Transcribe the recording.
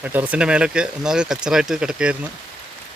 ടെറസിന്റെ മേലൊക്കെ ഒന്നാകെ കച്ചറായിട്ട് കിടക്കുകയായിരുന്നു.